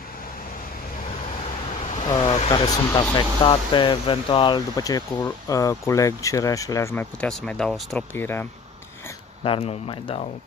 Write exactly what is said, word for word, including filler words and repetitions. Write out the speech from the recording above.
Care sunt afectate. Eventual, după ce culeg cireșele, aș mai putea să mai dau o stropire, dar nu mai dau.